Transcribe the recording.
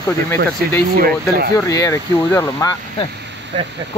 Di mettersi delle fioriere, chiuderlo, ma.